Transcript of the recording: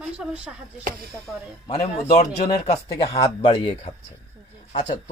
মানুষ আমার সাহায্য সহযোগিতা করে। মানে 10 জনের কাছ থেকে হাত বাড়িয়ে খাচ্ছেন। আচ্ছা।